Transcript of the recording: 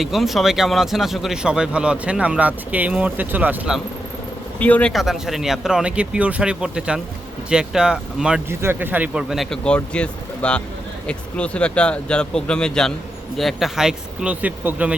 আলাইকুম, সবাই কেমন আছেন? আশা করি সবাই ভালো আছেন। আমরা আজকে এই মুহূর্তে চলে আসলাম পিওরে কাতান শাড়ি নিয়ে। আপনারা অনেকে পিওর শাড়ি পরতে চান, যে একটা মার্জিত একটা শাড়ি পরবেন, একটা গর্জিয়াস বা এক্সক্লুসিভ একটা যারা প্রোগ্রামে যান, যে একটা হাই এক্সক্লুসিভ প্রোগ্রামে।